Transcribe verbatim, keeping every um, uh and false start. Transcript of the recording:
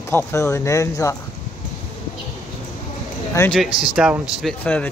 Popular names that. Hendrix is down just a bit further.